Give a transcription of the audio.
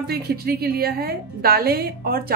पे खिचड़ी के लिया है दालें और।